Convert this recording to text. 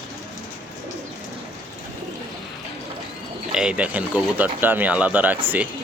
এই দেখেন কবুতরটা আমি আলাদা রাখছি।